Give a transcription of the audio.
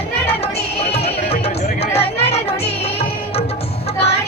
ಕನ್ನಡ ನುಡಿ, ಕನ್ನಡ ನುಡಿ.